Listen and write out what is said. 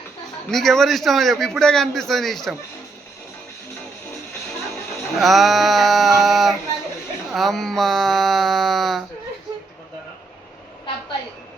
నీకెవరు ఇష్టమో చెప్పు, ఇప్పుడే కనిపిస్తుంది నీ ఇష్టం. అమ్మా. తప్పది.